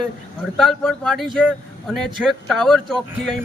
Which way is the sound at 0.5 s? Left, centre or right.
Centre.